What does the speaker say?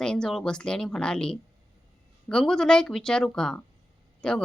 ताईंजवळ बसले आणि म्हणाले, "गंगू, तुला एक विचारू का?" तेव्हा.